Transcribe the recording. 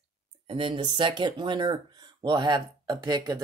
And then the second winner will have a pick of the